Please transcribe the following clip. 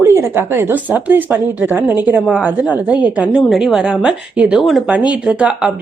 எனக்காக ஏதோ சர்ப்ரைஸ் பண்ணிட்டு இருக்கான்னு நினைக்கிறேமா, அதனாலதான் என் கண்ணு முன்னாடி வராம ஏதோ ஒண்ணு பண்ணிட்டு இருக்கா.